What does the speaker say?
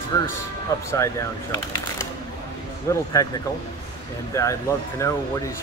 Reverse upside down shuffle. A little technical, and I'd love to know what is